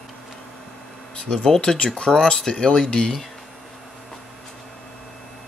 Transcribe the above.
So the voltage across the LED